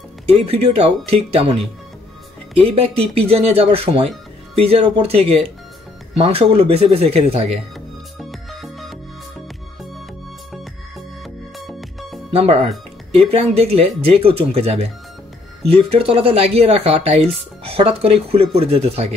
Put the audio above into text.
এই ভিডিওটাও ঠিক তেমনই। এই ব্যক্তি পিৎজা নিয়ে যাবার সময় পিৎজার ওপর থেকে মাংসগুলো বেছে বেছে খেতে থাকে। নাম্বার 8, এই প্র্যাঙ্ক দেখলে যে কেউ চমকে যাবে। লিফটের তলাতে লাগিয়ে রাখা টাইলস হঠাৎ করে খুলে পড়ে যেতে থাকে।